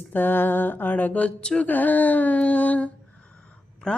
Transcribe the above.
అడగొచ్చుగా.